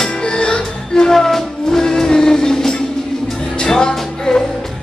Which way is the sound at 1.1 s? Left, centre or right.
Centre.